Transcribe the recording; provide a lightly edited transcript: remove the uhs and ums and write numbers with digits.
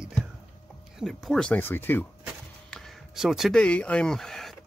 And it pours nicely too. So today I'm